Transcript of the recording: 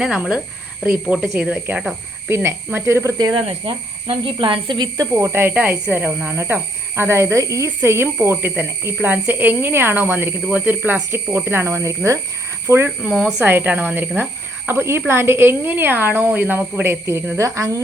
നമ്മൾ റീപോർട്ട് ചെയ്ത് വെക്കാം കേട്ടോ. പിന്നെ മറ്റൊരു പ്രത്യേകത എന്ന് വെച്ചാൽ നമുക്ക് ഈ പ്ലാന്റ്സ് വിത്ത് പോട്ടായിട്ട് അയച്ചു തരാവുന്നതാണ് കേട്ടോ. അതായത് ഈ സെയിം പോട്ടിൽ തന്നെ ഈ പ്ലാന്റ്സ് എങ്ങനെയാണോ വന്നിരിക്കുന്നത്, ഇതുപോലത്തെ ഒരു പ്ലാസ്റ്റിക് പോട്ടിലാണ് വന്നിരിക്കുന്നത്, ഫുൾ മോസായിട്ടാണ് വന്നിരിക്കുന്നത്. അപ്പോൾ ഈ പ്ലാന്റ് എങ്ങനെയാണോ നമുക്കിവിടെ എത്തിയിരിക്കുന്നത്.